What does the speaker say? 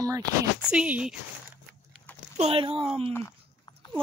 Can't see, but.